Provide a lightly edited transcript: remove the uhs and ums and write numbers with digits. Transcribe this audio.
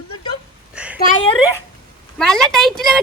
എന്നിട്ടും കയറ് നല്ല ടൈറ്റില്.